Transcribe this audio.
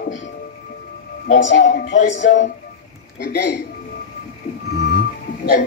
Most High replaced them with David. And